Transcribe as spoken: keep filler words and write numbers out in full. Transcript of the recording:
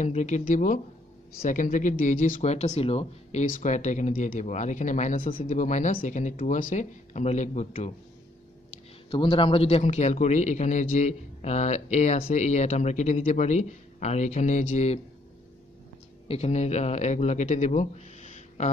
Bracket দিব, second bracket দিয়ে যে স্কোয়ারটা ছিল এই স্কোয়ারটা এখানে দিয়ে দেবো, আর এখানে মাইনাস আছে দেবো মাইনাস, এখানে টু আছে আমরা লিখবো টু। তো বন্ধুরা আমরা যদি এখন খেয়াল করি এখানে যে এ আছে এই এটা আমরা কেটে দিতে পারি, আর এখানে যে এখানে এগুলা কেটে দেব।